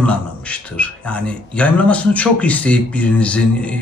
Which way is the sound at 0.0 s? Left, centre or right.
Centre.